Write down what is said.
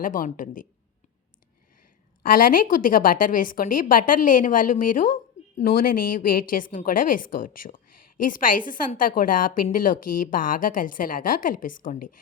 బాగుంటుంది. అలానే కొద్దిగా బటర్ వేసుకోండి. బటర్ లేని వాళ్ళు మీరు నూనెని వేడి చేసుకుని కూడా వేసుకోవచ్చు. ఈ స్పైసెస్ అంతా కూడా పిండిలోకి బాగా కలిసేలాగా కలిపేసుకోండి.